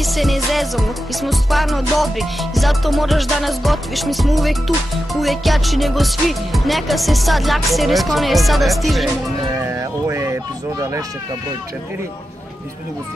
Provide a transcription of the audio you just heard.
Se ne zezamo, mi smo stvarno dobri i zato moraš da nas gotiviš, mi smo uvek tu, uvek jači nego svi. Neka se sad lakseri sklone, sada stižemo mi. Ovo je epizoda Lešćaka broj 4. Nismo dugo.